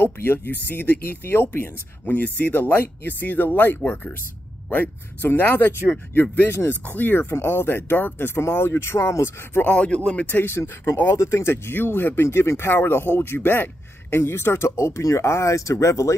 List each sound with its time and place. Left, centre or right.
0.0 s speech: left
9.7 s speech: centre
10.2 s speech: left